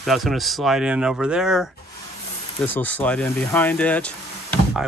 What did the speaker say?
That's going to slide in over there. This will slide in behind it. I